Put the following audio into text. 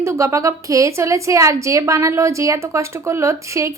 কিন্তু গপাগপ খেয়ে চলেছে, আর যে বানালো, যে এত কষ্ট করলো, সে।